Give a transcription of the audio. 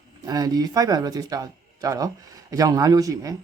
အဲဒီ5 band resistor ကြတော့အရောင်၅မျိုးရှိမယ်။